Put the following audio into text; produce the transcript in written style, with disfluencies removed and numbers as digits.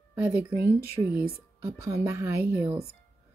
By the green trees upon the high hills.